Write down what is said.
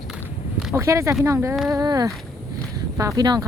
โอเคเลยจ้ะพี่น้องเด้อ ฝากพี่น้อง